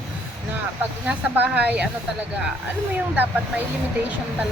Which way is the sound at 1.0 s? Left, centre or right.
Right.